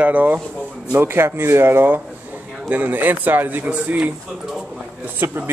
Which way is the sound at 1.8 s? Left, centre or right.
Right.